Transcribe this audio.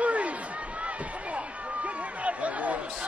Williams.